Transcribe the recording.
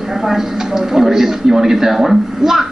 You want to get that one? Yeah.